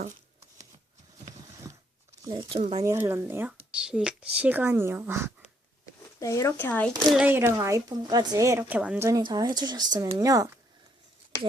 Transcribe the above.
네, 좀 많이 흘렀네요. 시간이요. 네, 이렇게 아이클레이랑 아이폼까지 이렇게 완전히 다 해주셨으면요. 이제